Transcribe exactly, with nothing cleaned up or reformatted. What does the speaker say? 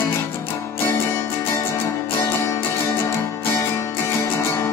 (no speech)